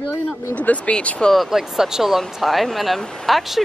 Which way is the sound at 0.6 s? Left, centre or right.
Left.